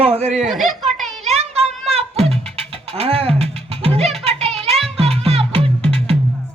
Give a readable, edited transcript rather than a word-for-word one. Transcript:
உதறி. புதுக்கோட்டையில உங்க அம்மா புதுக்கோட்டையில உங்க அம்மா.